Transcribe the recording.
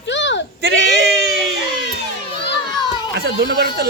3। আচ্ছা, ধন্যবাদ। তো।